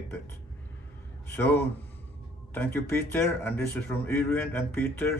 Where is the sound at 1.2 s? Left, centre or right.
Centre.